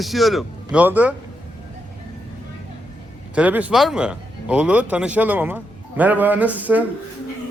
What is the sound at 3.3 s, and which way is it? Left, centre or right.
A man's voice, centre.